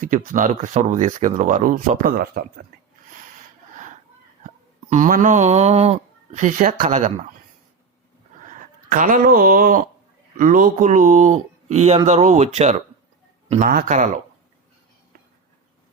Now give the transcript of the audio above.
చెప్తున్నారు కృష్ణప్రభు దేశికేంద్ర వారు స్వప్న ద్రష్టాంతాన్ని. మనం శిష్య కలగన్నాం. కలలో లోకులు ఎందరో వచ్చారు నా కలలో.